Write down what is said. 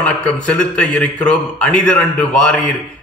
வணக்கம் செலுத்த இருக்கிறோம். அணிதிரண்டு வாரீர்.